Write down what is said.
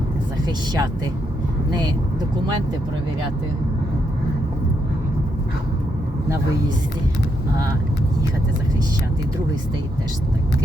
Захищати. Не документи провіряти на виїзді, а їхати захищати. І другий стоїть теж такий.